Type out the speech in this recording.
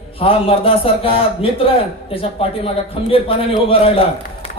हा मर्दासारखा मित्र त्याच्या पाठीमागा खंबीरपणाने उभा राहिला.